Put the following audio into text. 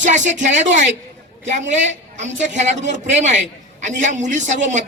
असे खेळाडू आहेत, त्यामुळे आमचं खेळाडूंवर प्रेम आहे आणि ह्या मुली सर्व.